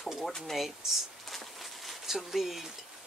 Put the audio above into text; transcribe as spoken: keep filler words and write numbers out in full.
Coordinates to lead.